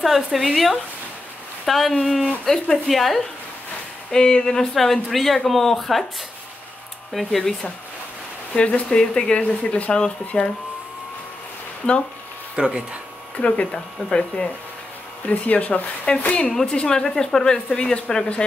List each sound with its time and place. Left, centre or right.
0.0 s a woman's voice: centre
4.1 s a woman's voice: centre
7.2 s a woman's voice: centre
8.5 s speech: left
8.9 s speech: centre
12.5 s speech: centre
13.4 s speech: left
14.0 s speech: centre
15.2 s speech: left